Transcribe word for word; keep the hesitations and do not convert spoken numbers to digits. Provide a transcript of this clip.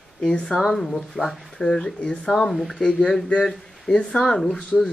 İnsan mutlaktır, insan muktedirdir, insan ruhsuz.